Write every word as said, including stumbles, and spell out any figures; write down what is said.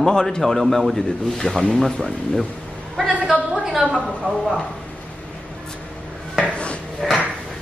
那么好的调料嘛，我觉得都是好弄了算了。关键是搞多点了，怕不好啊。